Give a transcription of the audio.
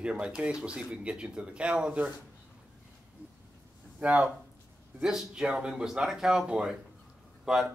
Hear my case. We'll see if we can get you into the calendar. Now, this gentleman was not a cowboy, but